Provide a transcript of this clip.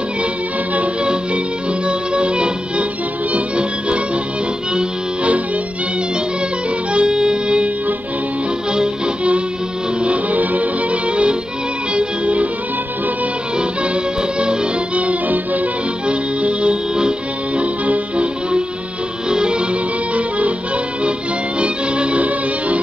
(no speech)